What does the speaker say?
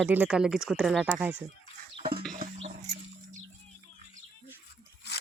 दिलं का लगेच कुत्र्याला टाकायचं.